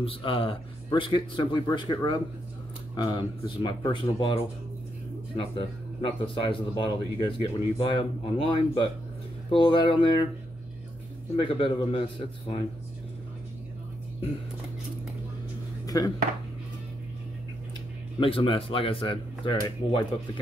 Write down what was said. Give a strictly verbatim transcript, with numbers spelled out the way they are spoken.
Uh, brisket, Simply Brisket Rub. Um, this is my personal bottle. It's not the not the size of the bottle that you guys get when you buy them online, but put all that on there. We'll make a bit of a mess. It's fine. Okay. Makes a mess, like I said. It's all right. We'll wipe up the